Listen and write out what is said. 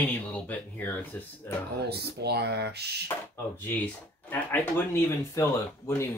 Little bit in here. It's just a little splash. Oh geez, I wouldn't even fill a.